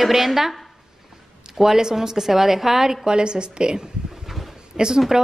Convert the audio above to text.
Brenda cuáles son los que se va a dejar y cuáles, esos son creo.